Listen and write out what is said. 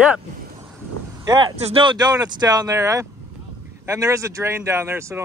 Yeah, there's no donuts down there, eh? And there is a drain down there, so don't.